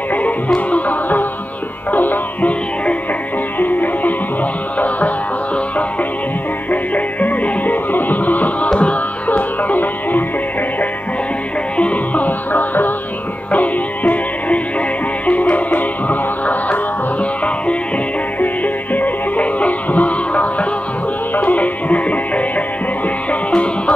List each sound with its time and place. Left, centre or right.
0.7 s music: left
3.5 s music: left
6.7 s music: left
11.7 s music: left